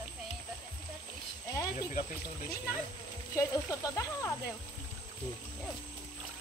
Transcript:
É, já fica pensando besteira. Eu sou toda ralada, eu.